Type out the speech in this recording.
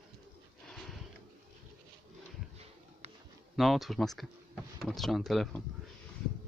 No, otwórz maskę. Bo trzymam telefon.